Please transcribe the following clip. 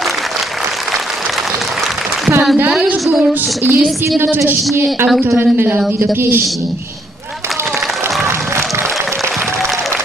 Pan Dariusz Gulcz jest jednocześnie autorem melodii do pieśni.